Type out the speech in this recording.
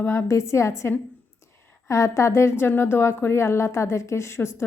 বাবা বেঁচে আছেন, তাদের জন্য দোয়া করি আল্লাহ তাদেরকে সুস্থ।